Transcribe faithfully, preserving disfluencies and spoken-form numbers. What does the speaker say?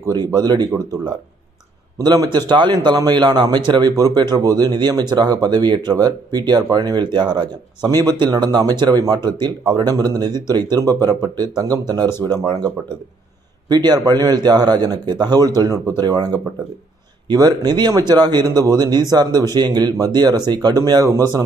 கூறி பதிலடி கொடுத்துள்ளார். முதலமைச்சர் ஸ்டாலின் தலைமையிலான அமைச்சரவை பொறுப்பேற்ற போது நிதியமைச்சராக பதவியேற்றவர் P T R Palanivel Thiagarajan. சமீபத்தில் நடந்த அமைச்சரவை மாற்றத்தில் அவரிடமிருந்து நிதித்துறை திரும்பப் பெறப்பட்டு தங்கம் தென்னரசுவிடம் வழங்கப்பட்டது. P T R Palanivel தியாகராஜனுக்கு தகவல் தொழில்நுட்பத்துறை வழங்கப்பட்டது. இவர் நிதியமைச்சராக இருந்தபோது நிதி சார்ந்த விஷயங்களில் மத்திய அரசை கடுமையாக விமர்சனம்.